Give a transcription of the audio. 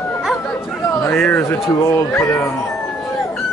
My ears are too old for them.